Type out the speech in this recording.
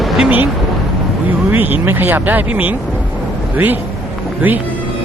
พี่หมิง อุ้ยอุ้ยหินมันขยับได้พี่หมิง เฮ้ย เฮ้ย